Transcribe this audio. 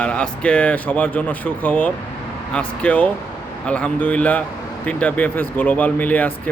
আর আজকে সবার জন্য সুখবর, আজকেও আলহামদুলিল্লাহ তিনটা ভিএফএস গ্লোবাল মিলিয়ে আজকে।